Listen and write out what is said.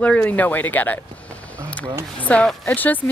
Literally no way to get it. Oh, well. So it's just me.